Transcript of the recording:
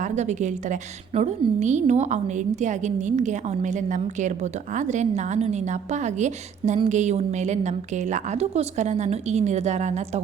ಭಾರ್ಗವಿಗೆ ಹೇಳ್ತಾರೆ, ನೋಡು, ನೀನು ಅವನ ಹೆಂಡತಿಯಾಗಿ ನಿನಗೆ ಅವನ ಮೇಲೆ ನಂಬಿಕೆ ಇರ್ಬೋದು, ಆದರೆ ನಾನು ನಿನ್ನ ಅಪ್ಪ ಆಗಿ ನನಗೆ ಇವನ ಮೇಲೆ ನಂಬಿಕೆ ಇಲ್ಲ, ಅದಕ್ಕೋಸ್ಕರ ನಾನು ಈ ನಿರ್ಧಾರನ.